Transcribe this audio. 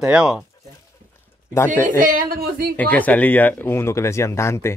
¿Te llama? Dante. Sí, se llama como 5 ¿En qué salía uno que le decían Dante?